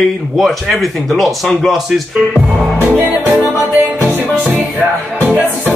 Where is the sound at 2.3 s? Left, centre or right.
Centre.